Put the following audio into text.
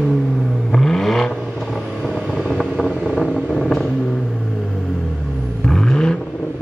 (no speech)